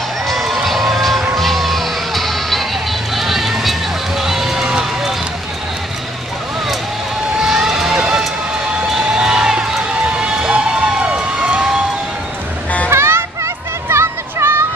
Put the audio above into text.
Hi, Preston's on the trolley.